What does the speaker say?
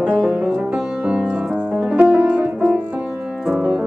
(no speech)